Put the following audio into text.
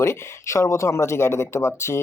করি। সর্বপ্রথম আমরা যে গাড়িটা দেখতে পাচ্ছি।